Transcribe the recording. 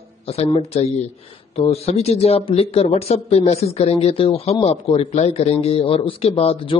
Assignment चाहिए। तो सभी चीज़ें आप लिख कर व्हाट्सएप पे मैसेज करेंगे तो हम आपको रिप्लाई करेंगे और उसके बाद जो।